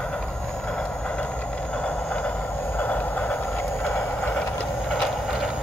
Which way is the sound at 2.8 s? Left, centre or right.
Left.